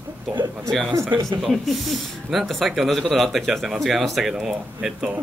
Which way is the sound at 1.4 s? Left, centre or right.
Centre.